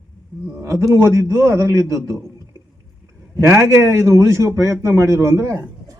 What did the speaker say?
ಅದನ್ನು ಓದಿದ್ದು, ಅದರಲ್ಲಿ ಇದ್ದದ್ದು. ಹೇಗೆ ಇದನ್ನು ಉಳಿಸುವ ಪ್ರಯತ್ನ ಮಾಡಿದರು ಅಂದರೆ.